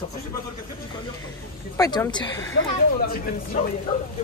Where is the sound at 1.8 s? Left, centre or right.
Centre.